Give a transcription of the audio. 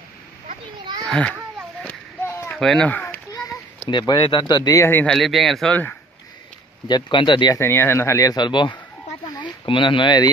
Bueno, después de tantos días sin salir bien el sol, ¿ya cuántos días tenías de no salir el sol vos? 4 meses. Como unos 9 días.